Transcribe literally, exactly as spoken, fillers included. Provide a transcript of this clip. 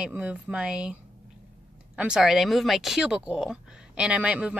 Move my, I'm sorry, they moved my cubicle, and I might move my